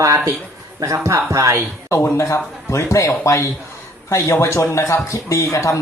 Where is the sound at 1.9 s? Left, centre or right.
Left.